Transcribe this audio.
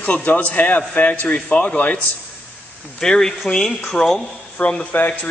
Vehicle does have factory fog lights. Very clean chrome from the factory.